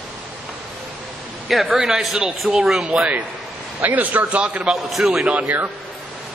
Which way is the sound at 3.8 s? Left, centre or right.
Right.